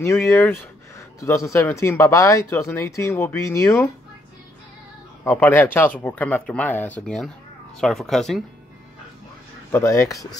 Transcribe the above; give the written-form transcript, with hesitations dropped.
New Year's 2017, bye-bye. 2018 will be new. I'll probably have child support come after my ass again. Sorry for cussing. But the ex is